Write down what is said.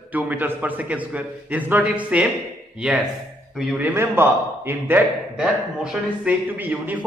2 meters per second square. Is not it same? Yes. So you remember in that motion is said to be uniform.